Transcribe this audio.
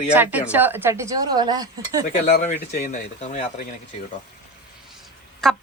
ചട്ടിച്ചോറ് പോലെ. ഇതൊക്കെ എല്ലാവരുടെയും വീട്ടിൽ ചെയ്യുന്നത്. ഇതൊക്കെ നമ്മൾ യാത്ര ഇങ്ങനെയൊക്കെ ചെയ്യും കേട്ടോ.